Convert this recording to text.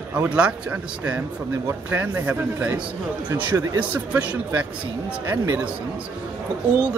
I would like to understand from them what plan they have in place to ensure there is sufficient vaccines and medicines for all the